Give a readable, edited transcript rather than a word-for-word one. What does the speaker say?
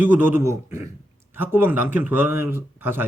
그리고 너도 뭐 학고방 남캠 돌아다녀봐서.